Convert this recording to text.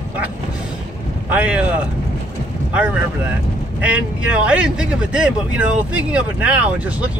I remember that. And, you know, I didn't think of it then, but, you know, thinking of it now and just looking